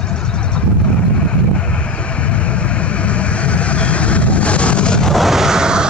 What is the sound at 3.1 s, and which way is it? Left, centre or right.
Vehicle, left.